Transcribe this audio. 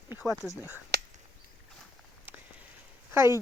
І хватить з них. Хай.